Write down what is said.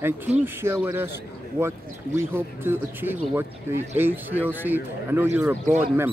And can you share with us what we hope to achieve or what the ACLC, I know you're a board member.